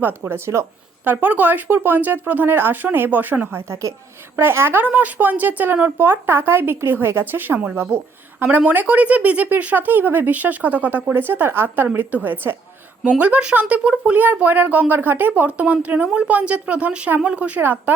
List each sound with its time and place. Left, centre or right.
0.0 s a woman's voice: right